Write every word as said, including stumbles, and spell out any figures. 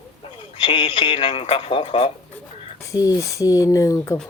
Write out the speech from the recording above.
สี่สี่หนึ่งกับหกหก สี่สี่หนึ่งกับ